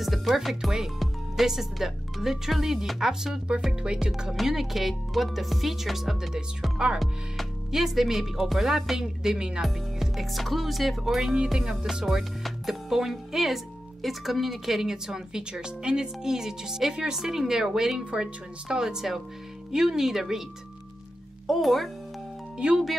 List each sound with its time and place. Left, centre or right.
0.0 s speech: centre
3.5 s speech: right
4.5 s speech: centre
9.6 s speech: centre
17.9 s speech: right
21.5 s speech: centre
22.6 s speech: right